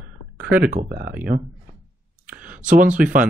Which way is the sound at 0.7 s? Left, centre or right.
Right.